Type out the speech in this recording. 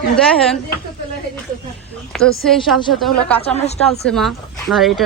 দেখেন তো সেই সাথে সাথে হলো কাঁচামরিচ টালছে মা, আর এটা।